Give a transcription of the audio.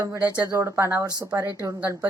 विड्याच्या जोड पानावर सुपारी ठेवून गणपती.